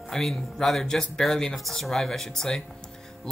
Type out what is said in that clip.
I mean, rather just barely enough to survive, I should say.